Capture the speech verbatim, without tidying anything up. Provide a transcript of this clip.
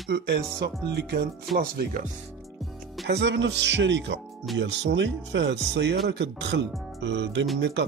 اللي كان في لاس فيغاس. حسب نفس الشركة ديال سوني، فهاد السيارة كتدخل ضمن نطاق.